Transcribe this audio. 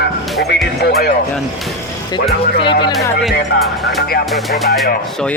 Pumilin po kayo. Yan. Walang Silipin lang natin. Nasa Quiapo po tayo. So,